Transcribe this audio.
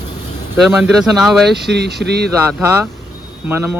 तर मंदिराचं नाव आहे श्री श्री राधा.